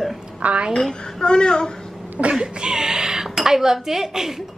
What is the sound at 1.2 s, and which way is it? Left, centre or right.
Speech, left.